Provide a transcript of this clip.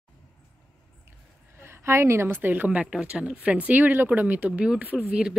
Hi అండి, నమస్తే, welcome back to our channel. Friends, ఈ వీడియోలో కూడా మీతో బ్యూటిఫుల్ వీర్.